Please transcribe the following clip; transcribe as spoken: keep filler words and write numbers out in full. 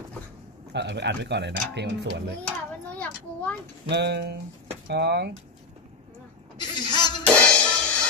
เอาเอาไปอัดไว้ก่อนเลยนะ เพลงมันสวนเลย หนูอยากหนูอยากกวน หนึ่งสอง If you haven't.